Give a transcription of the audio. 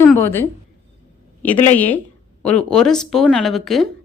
போது இதுலையே ஒரு ஸ்பூன் அளவுக்கு.